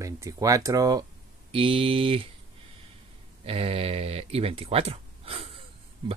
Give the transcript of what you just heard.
24 y 24.